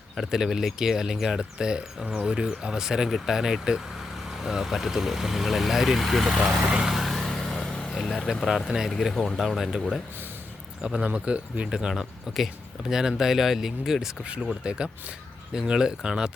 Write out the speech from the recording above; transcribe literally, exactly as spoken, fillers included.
അടുത്ത ലെവലിലേക്ക് അല്ലെങ്കിൽ അടുത്ത ഒരു അവസരം കിട്ടാനായിട്ട് പറ്റത്തുള്ളൂ. അപ്പം നിങ്ങളെല്ലാവരും എനിക്ക് വേണ്ടി പ്രാർത്ഥിക്കണം. എല്ലാവരുടെയും പ്രാർത്ഥന അനുഗ്രഹം ഉണ്ടാവണം എന്റെ കൂടെ. അപ്പം നമുക്ക് വീണ്ടും കാണാം. ഓക്കെ, അപ്പം ഞാൻ എന്തായാലും ആ ലിങ്ക് ഡിസ്ക്രിപ്ഷനിൽ കൊടുത്തേക്കാം. നിങ്ങൾ കാണാത്ത.